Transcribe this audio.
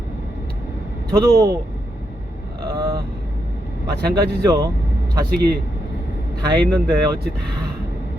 저도 마찬가지죠. 자식이 다 있는데 어찌 다.